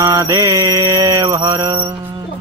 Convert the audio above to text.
Mahadev Har.